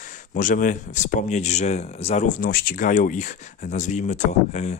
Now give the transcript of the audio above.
Możemy wspomnieć, że zarówno ścigają ich, nazwijmy to,